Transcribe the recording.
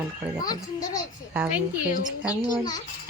করে দেখালো। Love you friends, love you all.